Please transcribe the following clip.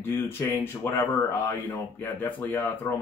Do, change, whatever, you know, yeah, definitely throw them.